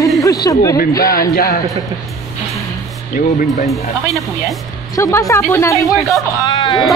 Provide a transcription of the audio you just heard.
Ubing ba andyan? Yung ubing ba andyan? Okay na po yan? So, basa po This is my namin work of art!